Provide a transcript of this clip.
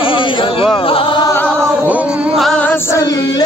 अल्लाहुम्मा सल्ली।